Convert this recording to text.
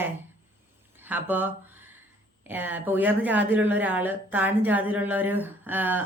അപ്പോൾ ഉയർന്ന ജാതിയിലുള്ള ഒരാൾ താഴ്ന്ന ജാതിയിലുള്ള ഒരു